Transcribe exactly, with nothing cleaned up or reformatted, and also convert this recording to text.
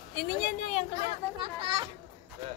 Ininya nih yang kelihatan.